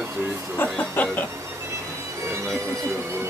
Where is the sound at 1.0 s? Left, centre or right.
Left.